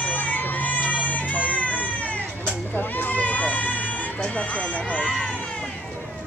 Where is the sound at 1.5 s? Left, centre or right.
Left.